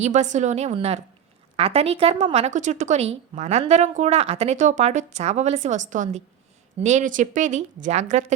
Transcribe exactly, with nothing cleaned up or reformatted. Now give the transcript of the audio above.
ఈ బస్సులోనే ఉన్నారు. అతని కర్మ మనకు చుట్టుకొని మనందరం కూడా అతనితో పాటు చావవలసి వస్తోంది. నేను చెప్పేది జాగ్రత్త.